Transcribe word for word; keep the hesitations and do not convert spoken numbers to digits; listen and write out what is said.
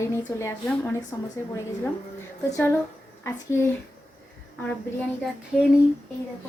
নিয়ে চলে আসলাম, অনেক সমস্যায় পড়ে গেছিলাম। তো চলো আজকে আমরা বিরিয়ানিটা খেয়ে নিই। এই দেখো।